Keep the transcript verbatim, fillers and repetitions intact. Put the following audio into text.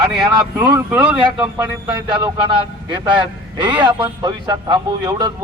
आणि यांना पिळून पिळून या कंपनीत नाही त्या लोकांना घेत आहेत. हेही आपण भविष्यात थांबवू एवढंच.